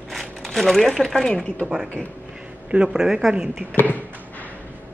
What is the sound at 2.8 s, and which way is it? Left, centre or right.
Speech, centre.